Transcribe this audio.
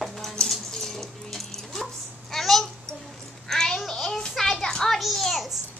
1, 2, 3, whoops. I'm inside the audience.